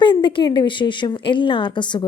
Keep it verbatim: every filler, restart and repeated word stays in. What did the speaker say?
അപ്പോൾ എന്തൊക്കെയുണ്ട് വിശേഷം? എല്ലാവർക്കും സുഖം.